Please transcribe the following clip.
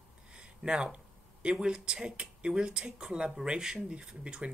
Now, it will take collaboration between